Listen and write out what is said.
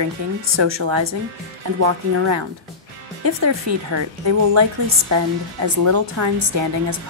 Drinking, socializing, and walking around. If their feet hurt, they will likely spend as little time standing as